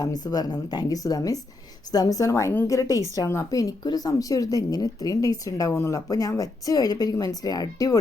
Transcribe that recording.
Miss പറഞ്ഞത്. Thank you Sudha miss. Sudha miss പറഞ്ഞാൽ ഭയങ്കര ടേസ്റ്റാണെന്ന്. അപ്പോൾ എനിക്കൊരു സംശയം വരുന്നത് എങ്ങനെ ഇത്രയും ടേസ്റ്റ് ഉണ്ടാവുമെന്നുള്ളത്. അപ്പോൾ ഞാൻ വെച്ച് കഴിഞ്ഞപ്പോൾ എനിക്ക് മനസ്സിലായി അടിപൊളി.